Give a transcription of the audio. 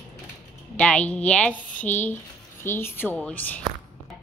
The Yes Sea Source.